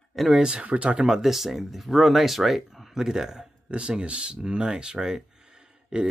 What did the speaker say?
Anyways, we're talking about this thing. Real nice, right? Look at that. This thing is nice, right? It